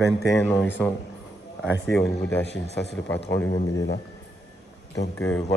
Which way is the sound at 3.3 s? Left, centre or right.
Centre.